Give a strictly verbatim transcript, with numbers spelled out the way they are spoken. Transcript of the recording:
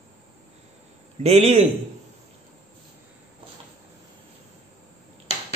Daily.